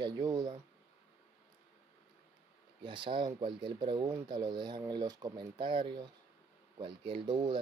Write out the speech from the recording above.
Ayuda. Ya saben, cualquier pregunta lo dejan en los comentarios. Cualquier duda.